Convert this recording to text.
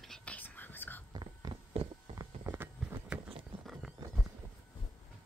Minute ASMR, let's go.